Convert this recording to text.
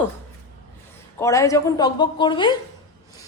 কড়াই যখন টকবক করবে।